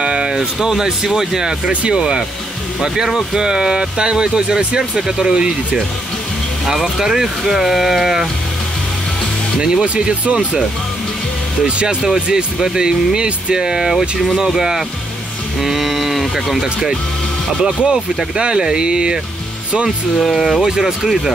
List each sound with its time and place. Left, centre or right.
0.0 s speech: right
1.7 s speech: right
2.0 s speech: right
6.6 s speech: centre
9.6 s speech: centre
11.6 s speech: right; by 16.6 s centre
17.8 s speech: centre
20.2 s speech: centre
20.6 s speech: centre